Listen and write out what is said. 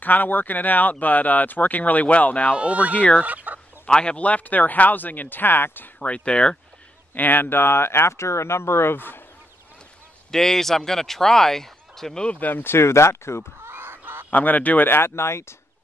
Kind of working it out, but it's working really well. Now over here, I have left their housing intact right there. And after a number of days, I'm going to try to move them to that coop. I'm going to do it at night.